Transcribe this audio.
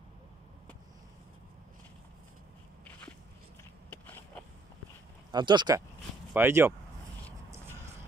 Антошка, пойдем.